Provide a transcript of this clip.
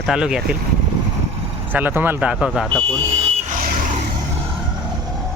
तालुक्यातील. चला, तुम्हाला दाखवतो आता पूल.